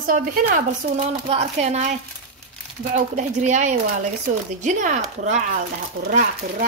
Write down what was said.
Soo bixinaa, balsuu noo noqdaa arkeenaaye. Bacow ku dhex jiryaaye, waa laga soo dejinaa. Quraacaa la dhahaa, quraac, quraac.